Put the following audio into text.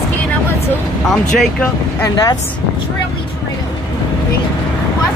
Number 2. I'm Jacob, and that's Traily Trail.